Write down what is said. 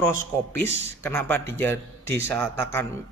Mikroskopis. Kenapa dia dikatakan